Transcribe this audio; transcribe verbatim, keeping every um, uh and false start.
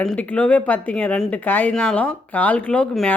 ரெண்டு கிலோவே பார்த்தீங்க, ரெண்டு காயினாலும் கால் கிலோவுக்கு மேலே.